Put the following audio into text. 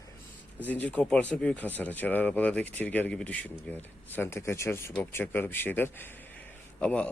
Zincir koparsa büyük hasar açar. Arabalardaki triger gibi düşünün yani. Sente kaçar, subap çakar bir şeyler. Ama